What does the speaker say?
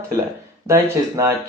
Tyle. Dajcie znać,